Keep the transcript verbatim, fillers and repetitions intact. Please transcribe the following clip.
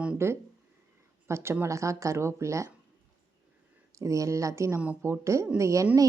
பூண்டு, பச்சை மிளகா, கருவேப்பிலை, இது எல்லாத்தையும் நம்ம போட்டு இந்த எண்ணெய்.